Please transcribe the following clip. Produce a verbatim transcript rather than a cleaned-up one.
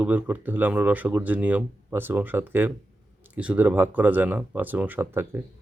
বের করতে হলে আমরা লসাগুর যে নিয়ম, পাঁচ এবং সাতকে কিছু দ্বারা ভাগ করা যায় না, পাঁচ এবং সাত থাকে।